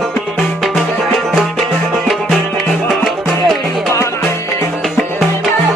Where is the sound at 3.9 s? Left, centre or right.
Left.